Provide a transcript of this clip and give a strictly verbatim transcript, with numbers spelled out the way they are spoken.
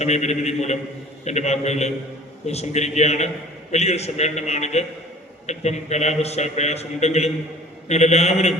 സമയപരിമിതി മൂലം എന്റെ വാക്കുകൾ ഉപസംഹരിക്കുകയാണ്. വലിയൊരു സമ്മേളനമാണിത്. അല്പം കാലാവസ്ഥ പ്രയാസമുണ്ടെങ്കിലും നിങ്ങളെല്ലാവരും.